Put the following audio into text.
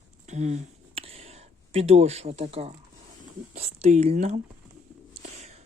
Підошва така стильна.